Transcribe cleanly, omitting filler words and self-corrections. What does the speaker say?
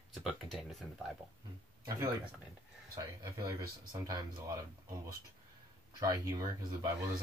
It's a book contained within the Bible. I feel like recommend. Sorry, I feel like there's sometimes a lot of almost dry humor because the Bible doesn't.